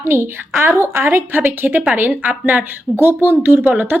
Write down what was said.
আপনি আরও আরেকভাবে খেতে পারেন আপনার গোপন দুর্বলতা।